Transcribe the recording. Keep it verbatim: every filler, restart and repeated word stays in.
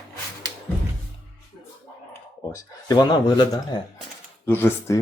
Ось. І вона виглядає дуже стильно.